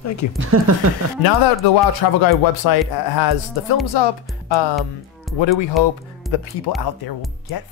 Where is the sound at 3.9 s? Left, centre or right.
Left.